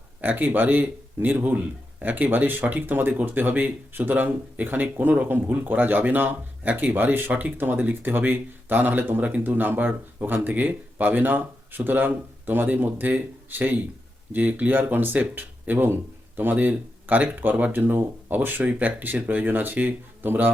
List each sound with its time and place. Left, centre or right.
0.2 s speech: right